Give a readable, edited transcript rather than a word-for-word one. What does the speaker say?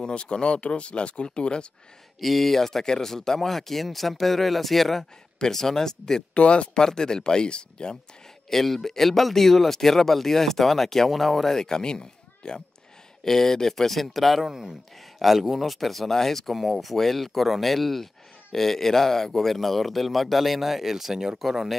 Unos con otros, las culturas, y hasta que resultamos aquí en San Pedro de la Sierra personas de todas partes del país, ¿ya? El baldío, las tierras baldías estaban aquí a una hora de camino, ¿ya? Después entraron algunos personajes como fue el coronel, era gobernador del Magdalena, el señor coronel.